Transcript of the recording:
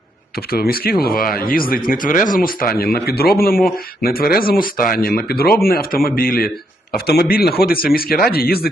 Тобто міський голова їздить в нетверезому стані, на підробному нетверезому стані, на підробному автомобілі. Автомобіль знаходиться в міській раді, їздить.